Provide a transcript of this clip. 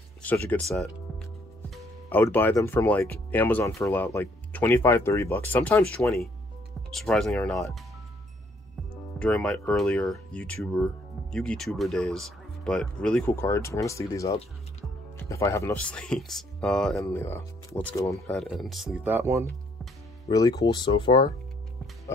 Such a good set. I would buy them from like Amazon for about like 25, 30 bucks, sometimes 20, surprisingly or not, during my earlier YugiTuber days. But really cool cards. We're gonna sleeve these up if I have enough sleeves. And let's go ahead and sleeve that one. Really cool so far.